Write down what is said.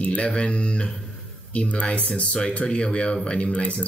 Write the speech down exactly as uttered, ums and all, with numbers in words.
eleven, I M license. So I told you here we have an I M license.